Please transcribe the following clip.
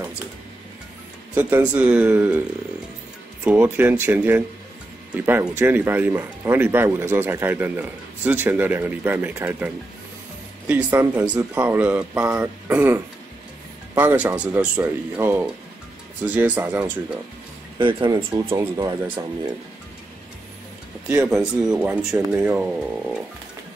样子。这灯是昨天、前天礼拜五，今天礼拜一嘛，好像礼拜五的时候才开灯的，之前的2个礼拜没开灯。第三盆是泡了8个小时的水以后，直接撒上去的，可以看得出种子都还在上面。第二盆是完全没有。